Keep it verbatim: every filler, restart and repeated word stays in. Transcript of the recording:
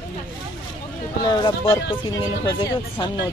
त्यतिलाई एउटा बर्को किनिदिनु खोजेको, छान्नु।